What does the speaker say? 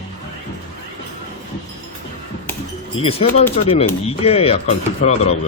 이게 세 발짜리는 이게 약간 불편하더라고요.